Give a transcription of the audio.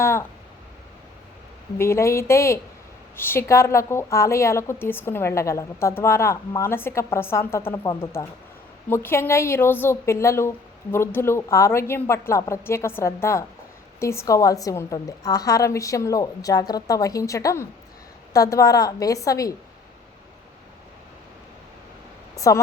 వీలైతే షికారులకు, ఆలయాలకు తీసుకుని వెళ్ళగలరు. తద్వారా మానసిక ప్రశాంతతను పొందుతారు. ముఖ్యంగా ఈరోజు పిల్లలు, వృద్ధులు ఆరోగ్యం పట్ల ప్రత్యేక శ్రద్ధ తీసుకోవాల్సి ఉంటుంది. ఆహారం విషయంలో జాగ్రత్త వహించటం తద్వారా వేసవి.